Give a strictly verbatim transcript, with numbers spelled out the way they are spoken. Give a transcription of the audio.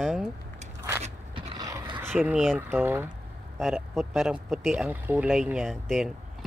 Semyento, para, parang puti ang kulay niya. Then,